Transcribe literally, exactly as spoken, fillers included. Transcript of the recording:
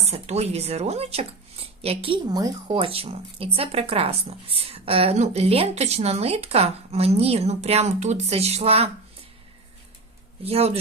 Той візеруночок, який ми хочемо. І це прекрасно. Е, ну, ленточна нитка мені, ну, прямо тут зайшла. Я от